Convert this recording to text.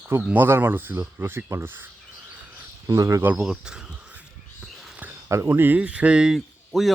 খুব মজার মানুষ ছিল, রসিক মানুষ, সুন্দর করে গল্প করত। আর উনি সেই ওই।